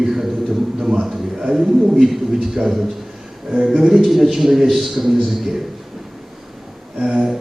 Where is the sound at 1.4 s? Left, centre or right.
Centre.